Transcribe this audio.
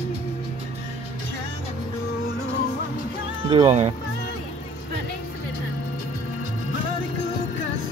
Ndi wonge?